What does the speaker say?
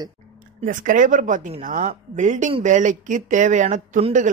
இந்த ஸ்கிரேப்பர் பார்த்தீங்கன்னா வெல்டிங் வேலைக்கு தேவையான துண்டுகள்.